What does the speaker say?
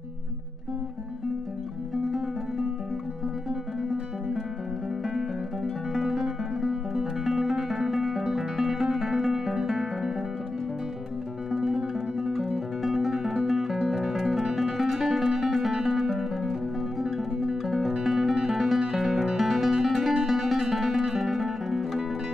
(no speech)